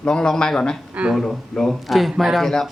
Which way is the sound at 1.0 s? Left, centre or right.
Right.